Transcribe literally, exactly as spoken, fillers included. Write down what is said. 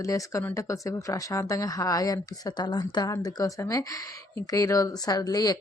వదిలేసుకొని ఉంటే కొద్దిసేపు ప్రశాంతంగా హాయిగా అనిపిస్తుంది తలంతా. అందుకోసమే ఇంకా ఈరోజు సర్లే.